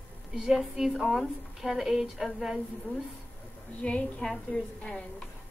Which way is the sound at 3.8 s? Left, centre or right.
Centre.